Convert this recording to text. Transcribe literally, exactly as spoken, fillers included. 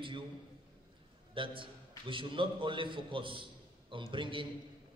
You that we should not only focus on bringing.